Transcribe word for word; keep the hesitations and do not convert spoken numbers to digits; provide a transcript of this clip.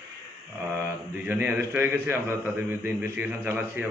দুইজনই অ্যারেস্ট হয়ে গেছে। আমরা তাদের বিরুদ্ধে ইনভেস্টিগেশন চালাচ্ছি।